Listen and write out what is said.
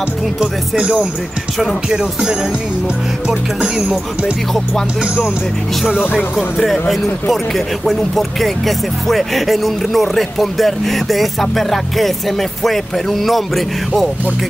A punto de ser hombre, yo no quiero ser el mismo, porque el ritmo me dijo cuándo y dónde, y yo lo encontré en un porqué o en un porqué que se fue, en un no responder de esa perra que se me fue, pero un nombre, oh, porque.